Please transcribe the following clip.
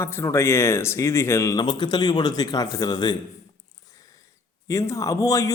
வரலாற்றினுடைய செய்திகள் நமக்கு தெளிவுபடுத்தி காட்டுகிறது. இந்த அபு.